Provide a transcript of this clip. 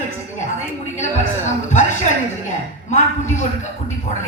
வச்சிருக்கீங்க. அதையும் முடிக்கல, பரிசு தான் கொடுத்தேன். பரிசு வாங்கி வச்சிருக்கேன். மான் குட்டி போட்டிருக்கா, குட்டி போடல.